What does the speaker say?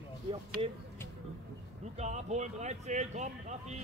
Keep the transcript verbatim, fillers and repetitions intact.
Geh auf zehn. Luca abholen, dreizehn, komm, Raffi.